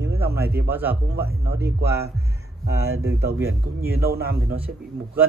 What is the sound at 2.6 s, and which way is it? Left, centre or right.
Speech, right.